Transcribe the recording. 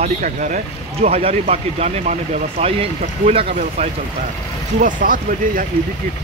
का घर है, जो हजारीबाग के जाने माने व्यवसायी हैं। इनका कोयला का व्यवसाय चलता है। सुबह 7 बजे यहाँ ईडी की।